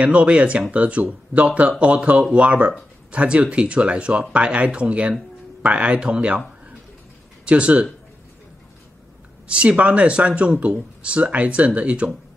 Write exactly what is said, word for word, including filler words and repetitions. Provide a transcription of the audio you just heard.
诺贝尔奖得主 Doctor Otto Warburg 他就提出来说，百癌同源，百癌同疗，就是细胞内酸中毒是癌症的一种。